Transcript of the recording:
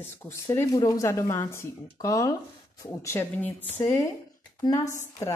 Zkusili, budou za domácí úkol v učebnici na straně.